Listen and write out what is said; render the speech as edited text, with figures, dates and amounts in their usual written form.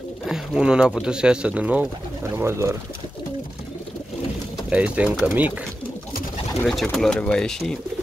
Unul n-a putut să iasă din nou, a rămas doar. Dar este încă mic. Nu ce culoare va ieși.